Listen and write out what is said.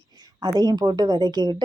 அதையும் போட்டு வதக்கிக்கிட்டு.